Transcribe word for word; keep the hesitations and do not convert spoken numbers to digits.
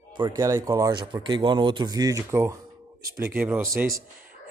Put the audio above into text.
Por que ela é ecológica? Porque igual no outro vídeo que eu expliquei para vocês,